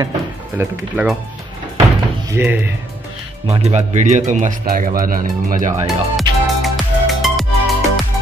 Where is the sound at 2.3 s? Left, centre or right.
Centre.